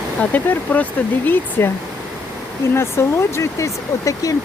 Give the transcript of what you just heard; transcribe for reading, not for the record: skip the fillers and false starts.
А тепер просто дивіться і насолоджуйтесь отаким.